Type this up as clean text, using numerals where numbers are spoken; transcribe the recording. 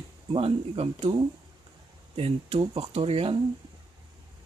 1 become 2, then 2 factorial.